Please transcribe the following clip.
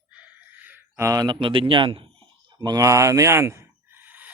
Anak na din yan. Mga ano yan.